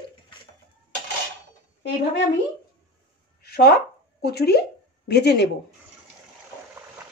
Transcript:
এইভাবে আমি সব কচুরি ভেজে নেব।